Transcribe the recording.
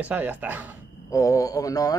Esa, ya está. O no,